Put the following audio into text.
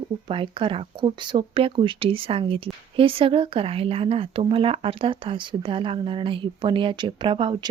उपाय करा. खूप सोप्या गोष्टी सांगितल्या. हे सगळं करायला ना तुम्हाला अर्धा ताससुद्धा लागणार नाही, पण याचे प्रभाव.